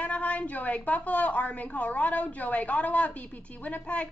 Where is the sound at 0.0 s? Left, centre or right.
Left.